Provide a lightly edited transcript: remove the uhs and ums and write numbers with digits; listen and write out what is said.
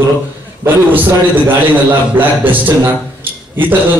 ಬರೀ ಉಸಿರಾಡಿದ ಗಾಳಿನೆಲ್ಲ, black dust ಅನ್ನ ಈ ತರದ.